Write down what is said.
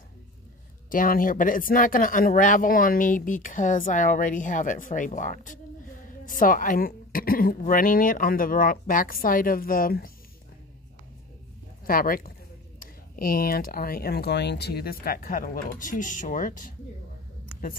Down here, but it's not going to unravel on me because I already have it fray blocked. So I'm running it on the back side of the fabric, and I am going to, this got cut a little too short. Let's